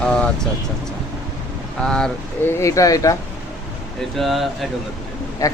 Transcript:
আচ্ছা আচ্ছা আচ্ছা। আর এটা এটা? এটা 1000 টাকা।